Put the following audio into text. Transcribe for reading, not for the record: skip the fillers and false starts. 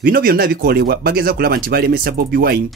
Bino byonna bikolebwa bageza kulaba nti balemesa Bobi Wine.